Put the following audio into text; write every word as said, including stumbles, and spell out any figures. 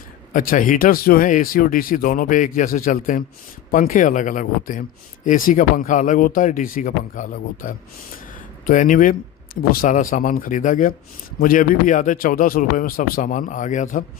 अच्छा, हीटर्स जो हैं ए सी और डी सी दोनों पे एक जैसे चलते हैं, पंखे अलग अलग होते हैं। ए सी का पंखा अलग होता है, डी सी का पंखा अलग होता है। तो एनीवे वो सारा सामान ख़रीदा गया। मुझे अभी भी याद है चौदह सौ रुपये में सब सामान आ गया था।